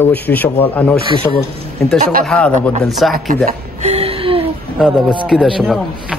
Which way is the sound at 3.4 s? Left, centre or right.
Centre.